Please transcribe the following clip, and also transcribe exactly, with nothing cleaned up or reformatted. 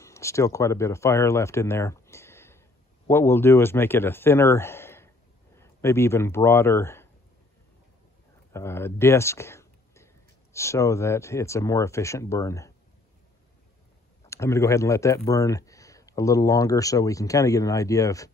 Still quite a bit of fire left in there. What we'll do is make it a thinner, maybe even broader, uh, disc so that it's a more efficient burn. I'm gonna go ahead and let that burn a little longer so we can kinda get an idea of